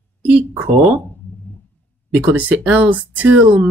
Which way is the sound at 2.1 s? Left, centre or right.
Right.